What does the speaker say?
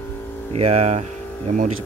Ya, yang mau.